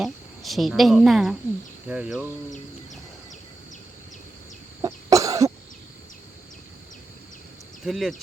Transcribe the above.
Siv dej nag.